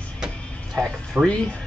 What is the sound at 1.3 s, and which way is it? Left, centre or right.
Speech, left.